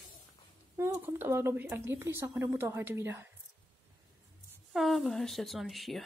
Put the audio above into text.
Ja, kommt aber, glaube ich, angeblich, sagt meine Mutter heute wieder. Aber ist jetzt noch nicht hier.